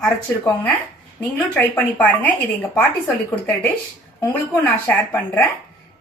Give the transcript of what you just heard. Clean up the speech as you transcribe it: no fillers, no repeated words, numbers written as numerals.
அரைச்சிருக்கோங்க. நீங்களும் ட்ரை பண்ணி பாருங்க. இது எங்க பாட்டி சொல்லி கொடுத்த டிஷ். உங்களுக்கும் நான் ஷேர் பண்றேன்.